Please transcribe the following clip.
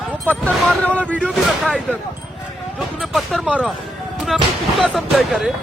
वो पत्थर मारने वाला वीडियो भी रखा है इधर, जो तूने पत्थर मारा, तूने हमको कुत्ता समझा करे।